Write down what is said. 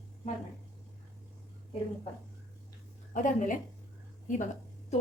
Mark ಮಾಡಿ 2.75. ಅದಾದಮೇಲೆ ಈ ಭಾಗ.